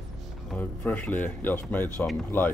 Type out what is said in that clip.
I freshly just made some light.